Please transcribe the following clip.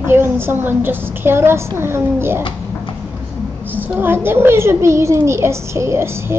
Given someone just killed us, and yeah. So I think we should be using the SKS here.